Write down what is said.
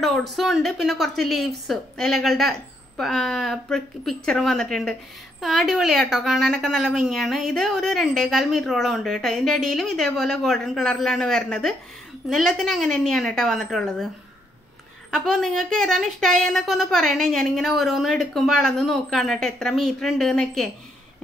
ഡോട്ട്സും ഉണ്ട്, പിന്നെ കുറച്ച് ലീവ്സ് ഇലകളുടെ പിക്ചറും വന്നിട്ടുണ്ട്. അടിപൊളിയാട്ടോ, കാണാനൊക്കെ നല്ല ഭംഗിയാണ്. ഇത് ഒരു 2.25 മീറ്ററോളം ഉണ്ട് കേട്ടോ. ഇതിന്റെ അടിയിലും ഇതേപോലെ ഗോൾഡൻ കളറിലാണ് വരുന്നത്. എല്ലാത്തിനും അങ്ങനെ തന്നെയാണ് കേട്ടോ വന്നിട്ടുള്ളത്. അപ്പോൾ നിങ്ങൾക്ക് ഏതാണ് ഇഷ്ടമായി എന്നൊക്കെ ഒന്ന് പറയണേ. ഞാനിങ്ങനെ ഓരോന്ന് എടുക്കുമ്പോൾ അളന്ന് നോക്കുകയാണ് കേട്ടോ എത്ര മീറ്റർ ഉണ്ട് എന്നൊക്കെ.